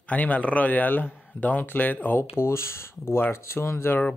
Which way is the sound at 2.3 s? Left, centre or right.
Left.